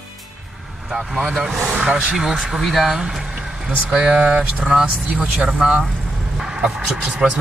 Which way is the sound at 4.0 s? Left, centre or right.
Centre.